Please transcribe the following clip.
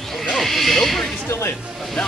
Oh no, is it over or are you still in? No.